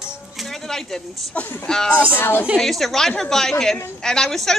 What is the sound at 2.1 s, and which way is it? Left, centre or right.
Speech, left.